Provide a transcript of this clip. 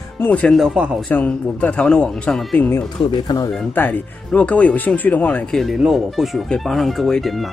目前的话，好像我在台湾的网上呢，并没有特别看到有人代理。如果各位有兴趣的话呢，也可以联络我，或许我可以帮上各位一点忙。